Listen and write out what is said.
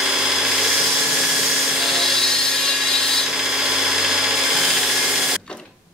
(no speech)